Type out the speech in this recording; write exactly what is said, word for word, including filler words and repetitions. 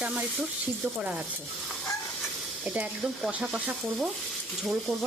আমার একটু সিদ্ধ করা আছে, এটা একদম কষা কষা করব, ঝোল করব।